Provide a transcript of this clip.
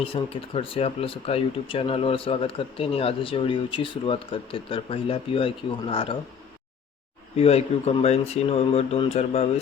मी संकेत खडसे आपलं सकाळ यूट्यूब चॅनलवर स्वागत करते आणि आजच्या व्हिडिओची सुरुवात करते. तर पहिला PYQ होणार PYQ combine C November 2022.